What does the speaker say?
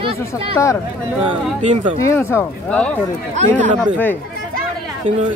270, 300, 300, 390।